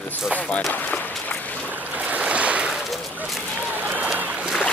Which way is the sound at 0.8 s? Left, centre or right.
Left.